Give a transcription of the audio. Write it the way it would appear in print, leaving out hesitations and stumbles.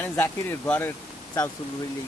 জাকিরের ঘরের চাল চুল হইলেই।